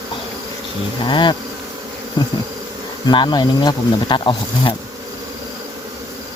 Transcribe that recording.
โอเคครับ นานหน่อยนึงนะครับผมเดี๋ยวไปตัดออกนะครับ